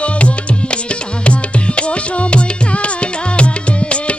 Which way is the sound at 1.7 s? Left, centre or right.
Left.